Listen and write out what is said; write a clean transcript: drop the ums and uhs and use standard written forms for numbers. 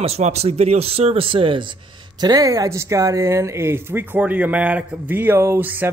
Swamp Sleeve Video Services. Today I just got in a 3/4 U-matic VO